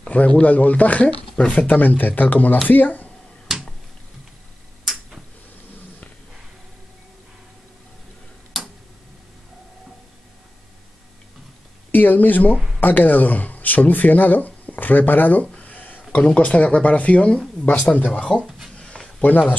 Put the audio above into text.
Regula el voltaje perfectamente, tal como lo hacía. Y el mismo ha quedado solucionado, reparado, con un coste de reparación bastante bajo. Pues nada.